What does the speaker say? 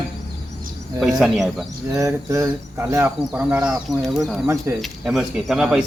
પૈસા નહીં આપ્યા? એ કે કાલે આપું, પરમ દાડા આપું, એવું એમ જ કે. એમ જ કે તમે પૈસા.